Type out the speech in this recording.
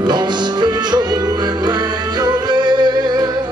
Lost control and rang your bell.